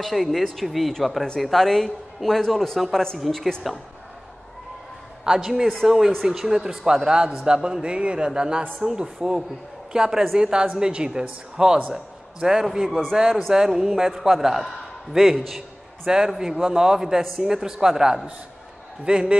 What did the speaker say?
E neste vídeo apresentarei uma resolução para a seguinte questão. A dimensão em centímetros quadrados da bandeira da Nação do Fogo, que apresenta as medidas rosa, 0,001 metro quadrado, verde, 0,9 decímetros quadrados, vermelho,